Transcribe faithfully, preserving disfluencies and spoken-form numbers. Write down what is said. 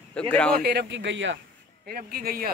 तो ग्राउंड हेरब की गैया, हेरब की गैया।